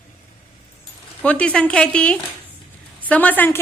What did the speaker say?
कोणती संख्या आहे ती? समसंख्या.